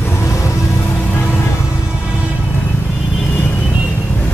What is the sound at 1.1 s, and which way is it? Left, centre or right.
Music, left.